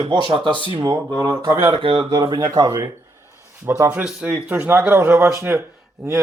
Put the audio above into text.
Boscha Tassimo, kawiarkę do robienia kawy, bo tam wszyscy, ktoś nagrał, że właśnie nie.